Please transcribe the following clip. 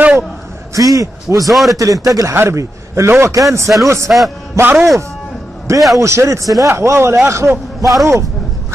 في وزارة الإنتاج الحربي اللي هو كان ثالوثها معروف، بيع وشراء سلاح وإلى اخره معروف.